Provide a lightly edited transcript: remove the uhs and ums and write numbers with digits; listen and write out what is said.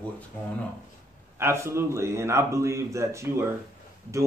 What's going on. Absolutely, and I believe that you are doing.